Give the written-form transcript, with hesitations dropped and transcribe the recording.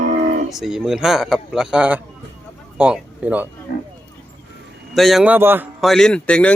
45,000ครับ ราคา ห้องพี่น้อง ได้หยังมาบ่ห้อยลิ้นเต็งหนึ่ง